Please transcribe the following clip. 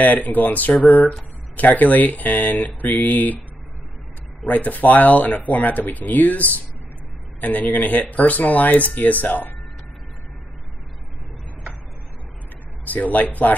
Ahead and go on server, calculate and rewrite the file in a format that we can use. And then you're going to hit personalize ESL. See a light flash.